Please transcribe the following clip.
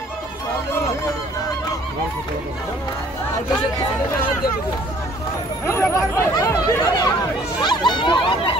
Arkadaşlar.